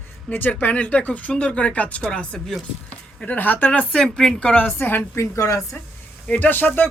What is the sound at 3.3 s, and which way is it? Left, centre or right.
Speech, left.